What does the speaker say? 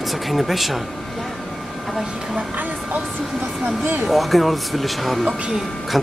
Gibt's da keine Becher? Ja, aber hier kann man alles aussuchen, was man will. Oh, genau das will ich haben. Okay. Kannst